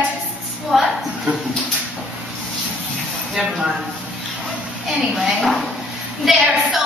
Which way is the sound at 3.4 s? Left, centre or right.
Centre.